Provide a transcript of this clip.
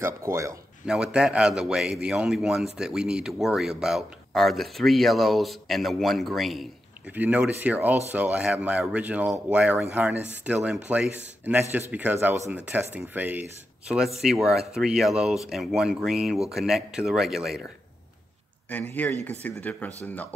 Up coil. Now with that out of the way, the only ones that we need to worry about are the three yellows and the one green. If you notice here also, I have my original wiring harness still in place, and that's just because I was in the testing phase. So let's see where our three yellows and one green will connect to the regulator. And here you can see the difference in the